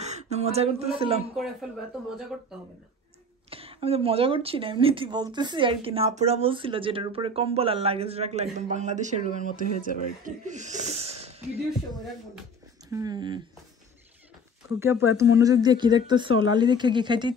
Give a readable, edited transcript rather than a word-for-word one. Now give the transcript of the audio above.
না, মজা করতেছিলাম। করে ফেলবো, এত মজা করতে হবে না। আমি তো মজা করছি না, এমনিতেই বলতেছি আর কি। না, আপুরা বলছিল যেটার উপরে কম্বল আর লাগেজ রাখলে একদম বাংলাদেশের রুমের মতো হয়ে যাবে আর কি। ভিডিওর সময় রাখবো না। খুকি আপু এত মনোযোগ দিয়ে কি দেখতেছো? লালি দেখে কি খাইতে?